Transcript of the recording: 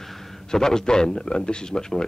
So that was then, and this is much more.